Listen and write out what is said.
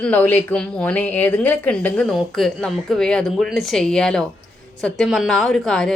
ഉണ്ടാവില്ലേക്കും മോനെ, ഏതെങ്കിലുമൊക്കെ ഉണ്ടെങ്കിൽ നോക്ക്, നമുക്ക് അതും കൂടി ചെയ്യാലോ. സത്യം പറഞ്ഞാൽ ആ ഒരു കാര്യം.